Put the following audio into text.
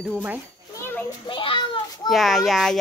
ดูไหม นี่มันไม่เอาหรอก อย่าอย่า